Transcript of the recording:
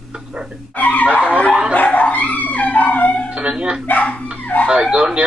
Alright, come over here. Come in here. Alright, go near.